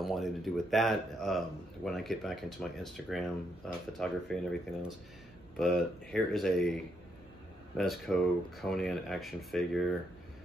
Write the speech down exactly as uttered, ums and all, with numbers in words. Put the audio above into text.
I'm wanting to do with that um, when I get back into my Instagram uh, photography and everything else. But here is a Mezco Conan action figure.